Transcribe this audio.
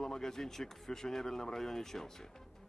Магазинчик в фешенебельном районе Челси.